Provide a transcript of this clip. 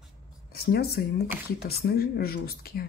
Снятся ему какие-то сны жесткие.